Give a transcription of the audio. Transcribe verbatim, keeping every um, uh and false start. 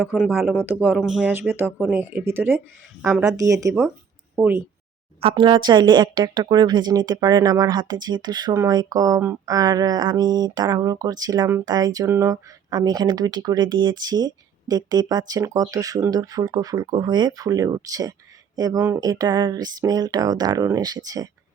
যখন ভালো মতো গরম হয়ে আসবে তখন এর ভিতরে আমরা দিয়ে দেব পুরি। আপনারা চাইলে একটা একটা করে ভেজে নিতে পারেন। আমার হাতে যেহেতু সময় কম আর আমি তাড়াহুড়ো করছিলাম, তাই জন্য আমি এখানে দুইটি করে দিয়েছি। দেখতেই পাচ্ছেন কত সুন্দর ফুলকো ফুলকো হয়ে ফুলে উঠছে এবং এটার স্মেলটাও দারুণ এসেছে।